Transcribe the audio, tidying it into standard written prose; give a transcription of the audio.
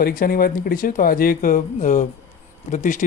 પરીક્ષાની વાત નીકળી છે તો આજે એક પ્રતિષ્ઠિત.